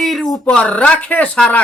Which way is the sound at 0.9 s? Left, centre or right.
Left.